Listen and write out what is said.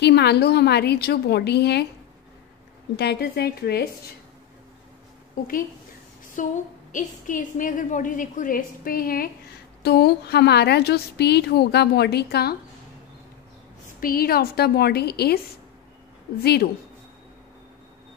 कि मान लो हमारी जो बॉडी है that is at rest, okay. So इस केस में अगर बॉडी देखो रेस्ट पे है तो हमारा जो स्पीड होगा बॉडी का, speed of the body is zero.